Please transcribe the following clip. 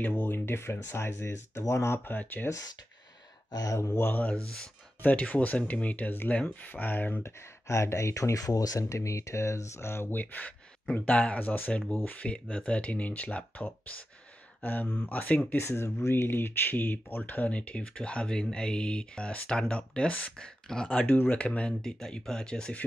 Available in different sizes. The one I purchased was 34 centimeters length and had a 24 centimeters width. That, as I said, will fit the 13-inch laptops. I think this is a really cheap alternative to having a stand-up desk. I do recommend it that you purchase. If